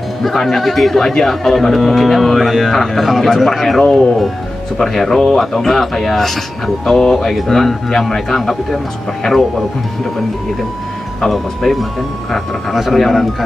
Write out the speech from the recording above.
Bukan yang itu-itu aja. Kalau badut mungkin yang karakter mungkin superhero atau enggak kayak Naruto kayak gitu kan, yang mereka anggap itu emang superhero walaupun depan gitu. Kalau cosplay mungkin karakter-karakter yang